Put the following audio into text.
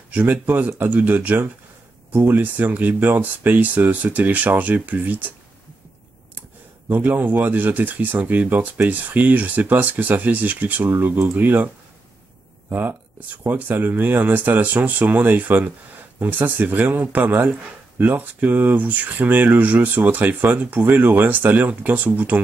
Je vais mettre pause à Do Jump pour laisser Angry Birds Space se télécharger plus vite. Donc là on voit déjà Tetris Angry Birds Space Free. Je sais pas ce que ça fait si je clique sur le logo gris là. Ah, je crois que ça le met en installation sur mon iPhone. Donc ça c'est vraiment pas mal. Lorsque vous supprimez le jeu sur votre iPhone, vous pouvez le réinstaller en cliquant sur le bouton.